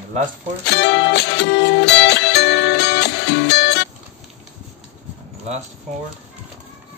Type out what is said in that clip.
The last fourth. And the last fourth.